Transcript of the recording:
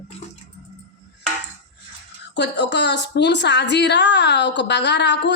ఒక స్పూన్ సాజీరా, ఒక బగారాకు,